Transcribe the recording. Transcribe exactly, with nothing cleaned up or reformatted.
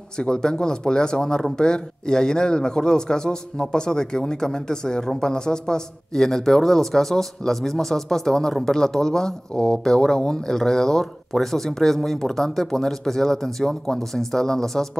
Si golpean con las poleas se van a romper y ahí en el mejor de los casos no pasa de que únicamente se rompan las aspas. Y en el peor de los casos, las mismas aspas te van a romper la tolva o peor aún el radiador. Por eso siempre es muy importante poner especial atención cuando se instalan las aspas.